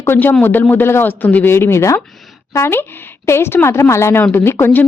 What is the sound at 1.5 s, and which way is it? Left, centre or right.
A woman's voice, left.